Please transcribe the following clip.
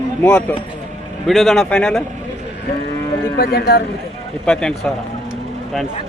30 ಬಿಡೋದಣ್ಣ final? ಒಂದು 28,000 ಬಿಡ್ತೇವೆ. 28,000 friends.